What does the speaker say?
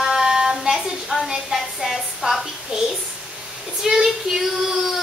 Message on it that says copy paste. It's really cute.